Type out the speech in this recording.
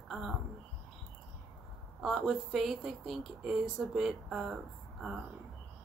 A lot with faith, I think, is a bit of